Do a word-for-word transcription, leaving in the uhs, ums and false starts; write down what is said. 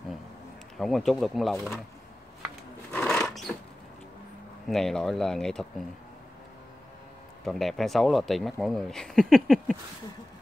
Ừ. Không còn chút đâu cũng lâu lắm. Này gọi là nghệ thuật, còn đẹp hay xấu là tùy mắt mỗi người.